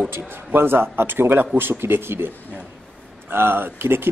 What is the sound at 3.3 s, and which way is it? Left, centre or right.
Speech, right.